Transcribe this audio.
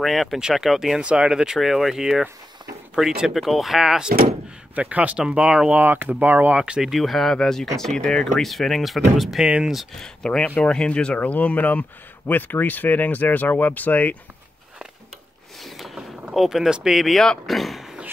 Ramp and check out the inside of the trailer here. Pretty typical Hasp, the custom bar lock. The bar locks they do have, as you can see there, grease fittings for those pins. The ramp door hinges are aluminum with grease fittings. There's our website. Open this baby up.